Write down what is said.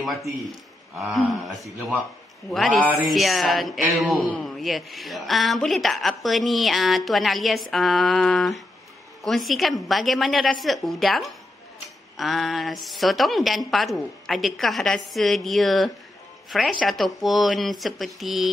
Mati. Nasi lemak warisan ilmu. Ya. Boleh tak apa ni Tuan Alias kongsikan bagaimana rasa udang, sotong dan paru? Adakah rasa dia fresh ataupun seperti